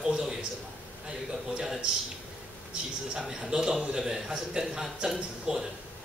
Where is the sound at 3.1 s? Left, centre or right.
Centre.